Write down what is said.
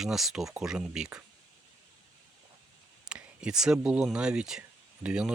На 100 в кожен бік. І це було навіть в